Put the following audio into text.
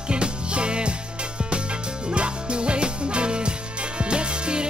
Chair. Rock me away from here. Let's get